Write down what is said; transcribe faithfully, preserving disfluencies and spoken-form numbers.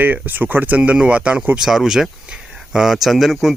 સુખડ ચંદનનું વાતાવરણ ખૂબ સારું છે. અ, ચંદનકુંડ.